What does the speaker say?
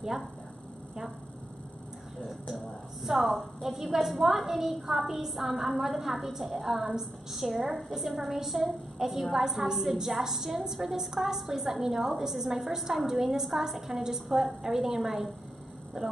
Yep. Yep. To fill out. So if you guys want any copies, I'm more than happy to share this information. If you guys have suggestions for this class, please let me know. This is my first time doing this class. I kind of just put everything in my little